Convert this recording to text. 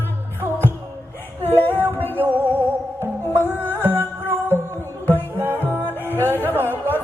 ทุ่ง แล้วไปอยู่ เมืองกรุงด้วยกัน เชิญครับผมรถ